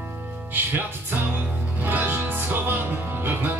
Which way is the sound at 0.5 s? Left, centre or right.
Right.